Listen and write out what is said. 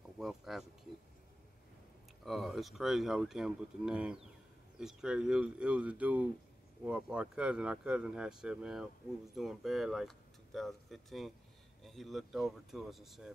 A Wealth Advocate. It's crazy how we came up with the name. It's crazy. It was a dude, well, our cousin had said, man, we was doing bad like 2015, and he looked over to us and said,